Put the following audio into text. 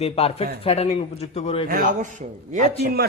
Perfect fattening উপযুক্ত গরু এগুলো। হ্যাঁ অবশ্যই, এ 3 মাস।